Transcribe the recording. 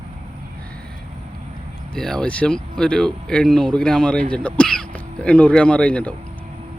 അത്യാവശ്യം ഒരു 800 gram range ഉണ്ടാവും. 800 ഗ്രാം റേഞ്ച് ഉണ്ടാവും.